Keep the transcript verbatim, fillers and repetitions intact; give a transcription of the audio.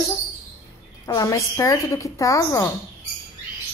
Olha lá, mais perto do que tava, ó.